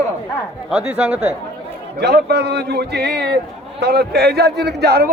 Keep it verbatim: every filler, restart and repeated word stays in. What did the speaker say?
అది సంగతే. జలపేదను చూచి తన తేజానికి జార.